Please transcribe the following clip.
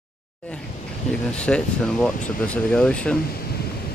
You can sit and watch the Pacific Ocean.